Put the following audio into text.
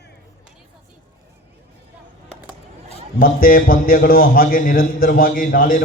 ಮತ್ತೆ ಪಂದ್ಯಗಳು ಹಾಗೆ ನಿರಂತರವಾಗಿ ನಾಳೆ.